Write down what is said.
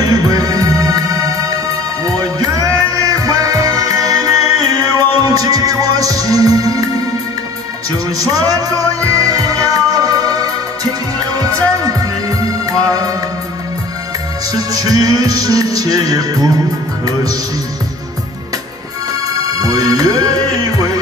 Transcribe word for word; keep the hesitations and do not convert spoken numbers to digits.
为你，我愿意为你忘记我心，就算多一秒停留在你怀里，失去世界也不可惜。我愿意为。